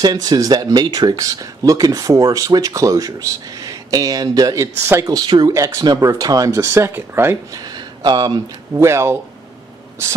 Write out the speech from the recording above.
Senses that matrix looking for switch closures, and it cycles through X number of times a second, right? Well,